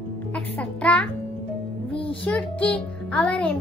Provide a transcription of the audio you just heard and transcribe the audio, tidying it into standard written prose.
Etc. We should keep our